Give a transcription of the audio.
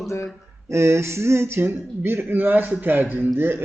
Sizin için bir üniversite tercihinde